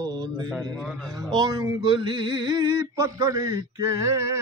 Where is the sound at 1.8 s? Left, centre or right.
Right.